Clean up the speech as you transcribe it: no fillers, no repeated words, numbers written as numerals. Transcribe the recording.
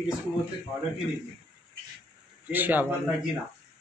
इसको बोलते क्वालिटी नहीं, एक नंबर नगीना।